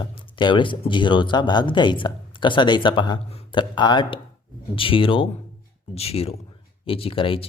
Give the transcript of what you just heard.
त्यावेळेस झिरोचा भाग द्यायचा. कसा द्यायचा पहा, तर 8 0 0 याची करायची.